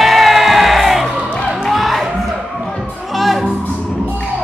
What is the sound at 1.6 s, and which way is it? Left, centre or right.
Music, centre.